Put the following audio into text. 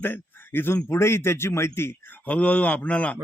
इथून पुढेही त्याची माहिती हळूहळू आपणाला.